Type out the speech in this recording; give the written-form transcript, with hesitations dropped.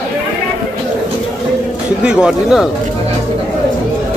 Siddique original.